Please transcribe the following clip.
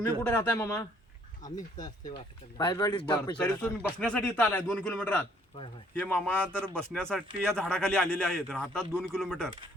तुम्ही कुठे राहताय मामा? आम्ही इथं असते वाटत. पायवाडीत. तरी तुम्ही बसण्यासाठी इथं आलाय 2 किलोमीटर आत. होय. हे मामा तर बसण्यासाठी या झाडाखाली आलेले आहेत, राहतात 2 किलोमीटर.